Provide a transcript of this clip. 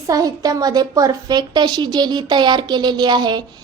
साहित्यामध्ये परफेक्ट अशी जेली तयार केलेली आहे.